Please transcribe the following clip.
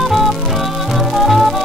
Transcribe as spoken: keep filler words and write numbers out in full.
(no speech)